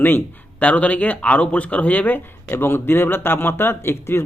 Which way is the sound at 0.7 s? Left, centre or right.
Left.